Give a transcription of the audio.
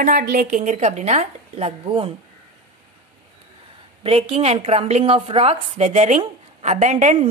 Lake எங்க இருக்கு அப்படின்னா lagoon. Breaking and crumbling of rocks, weathering, abundant.